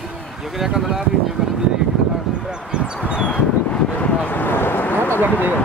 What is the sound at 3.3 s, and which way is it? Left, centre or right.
Wind, left.